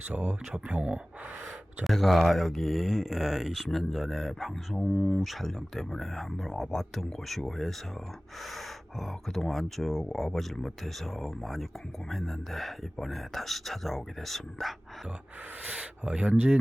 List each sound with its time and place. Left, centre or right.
0.1 s speech: right
1.8 s speech: centre
4.7 s speech: centre
5.1 s speech: centre
15.8 s speech: right